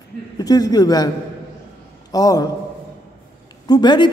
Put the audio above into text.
It is given, or to very.